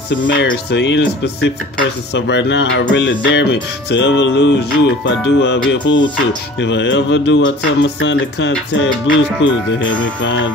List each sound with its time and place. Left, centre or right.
0.1 s speech: left